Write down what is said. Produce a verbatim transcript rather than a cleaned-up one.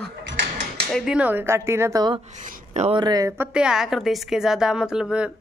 कई दिन हो गए काटी ना तो, और पत्ते आया करते इसके ज़्यादा, मतलब।